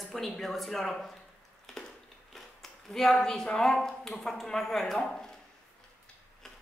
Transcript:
Disponibile, così loro vi avvisano. Ho fatto un macello.